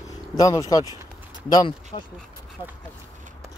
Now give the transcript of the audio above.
Donuś, chodź. Don. Chodź tu, chodź, chodź.